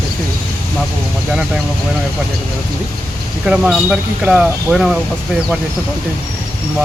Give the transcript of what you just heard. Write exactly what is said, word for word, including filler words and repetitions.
చేసి మాకు మధ్యాహ్నం టైంలో భోజనం ఏర్పాటు చేయడం జరుగుతుంది. ఇక్కడ మా అందరికీ ఇక్కడ భోజనం వసతి ఏర్పాటు చేసినటువంటి. మా.